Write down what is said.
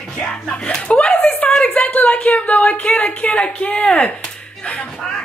But why does he sound exactly like him though? I can't.